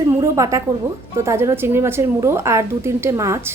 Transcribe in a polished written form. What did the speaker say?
মুড়ো বাটা করব, তো তার জন্য চিংড়ি মাছের মুড়ো আর 2-3টে মাছ।